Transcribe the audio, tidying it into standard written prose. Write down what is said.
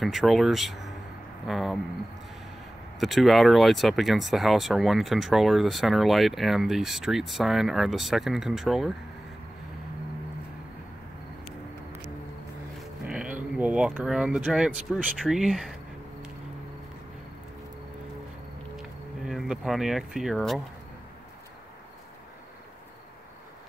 Controllers. The two outer lights up against the house are one controller. The center light and the street sign are the second controller. And we'll walk around the giant spruce tree and the Pontiac Fiero.